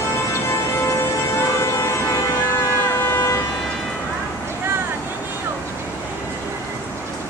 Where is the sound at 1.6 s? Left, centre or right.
Left.